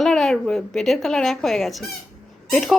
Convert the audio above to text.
Colour আর বেডের colour এক হয়ে গেছে। বেড।